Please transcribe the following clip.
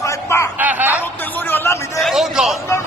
Ipá. Ta ló gbé sórí Ọlámídé? Oh God. Ọlọ́run.